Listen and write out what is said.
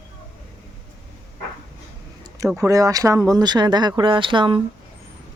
তো ঘুরে আসলাম, বন্ধুর সঙ্গে দেখা করে আসলাম।